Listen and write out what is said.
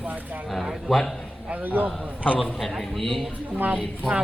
วัด ท่าวังแคนแห่งนี้มีพ่อ